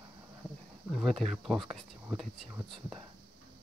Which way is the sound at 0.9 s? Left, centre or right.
Centre.